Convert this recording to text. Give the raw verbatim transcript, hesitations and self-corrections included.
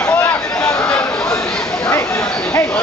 Hey, hey.